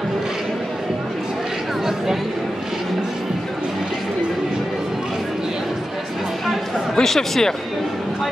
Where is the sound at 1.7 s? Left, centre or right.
Centre.